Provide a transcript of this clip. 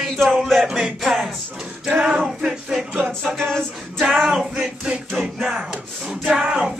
Don't let me pass. Down, flick, flick, bloodsuckers. Down, flick, flick, flick now. Down.